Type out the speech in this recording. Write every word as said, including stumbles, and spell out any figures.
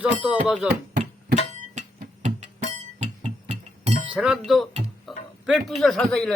যত অবাজন শ্রাদ্ধ পেট পূজা সাজাইলে।